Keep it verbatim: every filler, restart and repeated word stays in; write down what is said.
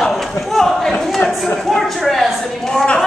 Look, I can't support your ass anymore.